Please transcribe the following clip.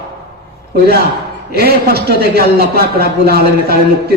কইরা এই কষ্ট থেকে আল্লাহ পাক রাব্বুল আলামিন তার মুক্তি।